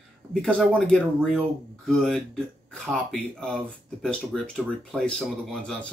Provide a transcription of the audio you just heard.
Because I want to get a real good copy of the pistol grips to replace some of the ones on some